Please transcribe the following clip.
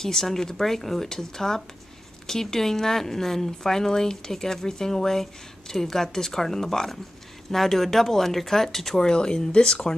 Piece under the break, move it to the top. Keep doing that, and then finally take everything away until you've got this card on the bottom. Now do a double undercut tutorial in this corner.